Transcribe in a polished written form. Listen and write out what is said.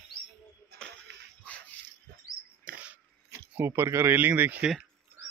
ऊपर का रेलिंग देखिए।